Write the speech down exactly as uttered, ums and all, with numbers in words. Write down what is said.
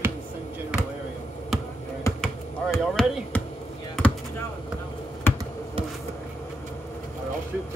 In the same general area. All right, all right, y'all ready? Yeah. That one. That one. Just one sec. All right, I'll shoot.